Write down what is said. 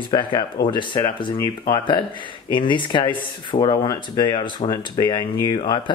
Backup or just set up as a new iPad. In this case, for what I want it to be, I just want it to be a new iPad.